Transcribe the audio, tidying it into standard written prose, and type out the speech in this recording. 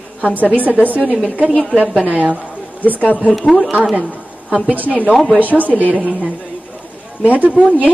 हम सभी सदस्यों ने मिलकर ये क्लब बनाया, जिसका भरपूर आनंद हम पिछले 9 वर्षों से ले रहे हैं। महत्वपूर्ण यह।